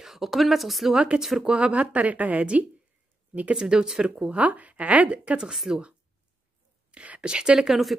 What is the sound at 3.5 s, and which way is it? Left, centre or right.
Speech, centre.